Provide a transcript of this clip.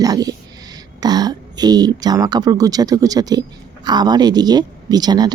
লাগে। তা এই জামা কাপড় গুছাতে গুছাতে আবার এদিকে বিছানাটা।